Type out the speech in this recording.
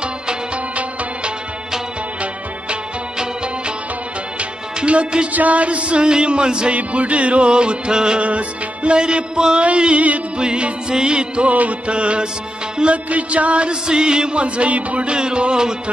لۄکچارسٕے منٛزے بُڈرووتھس، لرِ پٲوِتھ بٕے ژےٚ تھووتھس۔ لۄکچارسٕے منٛزے بُڈرووتھس۔